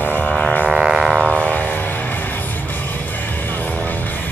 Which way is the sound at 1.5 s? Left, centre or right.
Left.